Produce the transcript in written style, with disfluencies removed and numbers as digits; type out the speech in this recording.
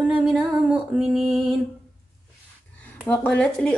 من المؤمنين. وقالت.